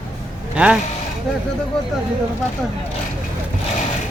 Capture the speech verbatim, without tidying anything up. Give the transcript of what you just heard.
হ্যাঁ। ব্যবসা তো করতেছি, তবে পারতাছি না।